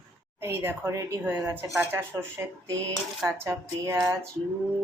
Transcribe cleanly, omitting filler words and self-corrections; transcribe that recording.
এই দেখো রেডি হয়ে গেছে কাঁচা সর্ষের তেল, কাঁচা পেঁয়াজ, নুন।